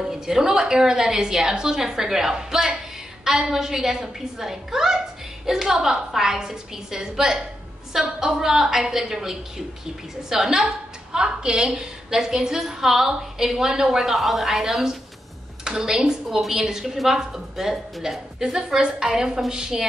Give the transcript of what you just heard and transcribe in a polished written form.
Into. I don't know what era that is yet. I'm still trying to figure it out, but I just want to show you guys some pieces that I got. It's about 5-6 pieces, but so overall I feel like they're really cute key pieces. So enough talking, let's get into this haul. If you want to know where I got all the items, the links will be in the description box below. This is the first item from Shein.